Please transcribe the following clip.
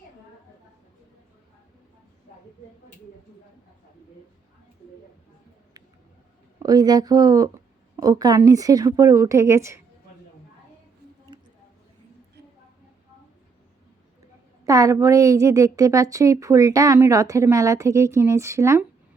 ওই দেখো ও কার্নিশের উপরে উঠে গেছে। তারপরে এই যে দেখতে পাচ্ছ এই ফুলটা আমি রথের মেলা থেকে কিনেছিলাম।